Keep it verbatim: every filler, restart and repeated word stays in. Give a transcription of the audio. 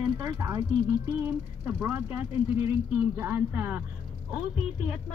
Center, sa R T V team, sa Broadcast Engineering team dyan sa O C C at